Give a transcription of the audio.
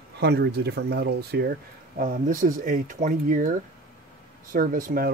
Hundreds of different medals here. This is a 20-year service medal.